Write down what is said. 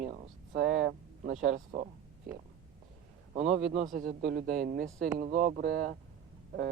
Мінус — це начальство фірми. Воно відноситься до людей не сильно добре.